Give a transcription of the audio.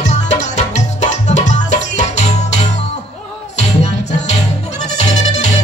मारे भसुरा तपासी।